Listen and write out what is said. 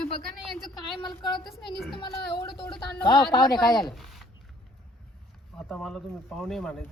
बघा ना यांचं काय, मला कळतच नाही. नुसतं मला ओढत ओढत आणलं, मारलं हो पाहुणे, काय पण. झालं? आता मला तुम्ही पाहुणे म्हणायचं.